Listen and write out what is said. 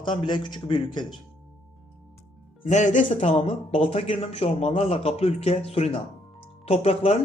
Bile küçük bir ülkedir. Neredeyse tamamı balta girmemiş ormanlarla kaplı ülke Surinam. Topraklarının